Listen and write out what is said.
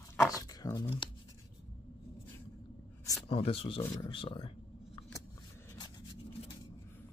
It's common. Oh, this was over here, sorry.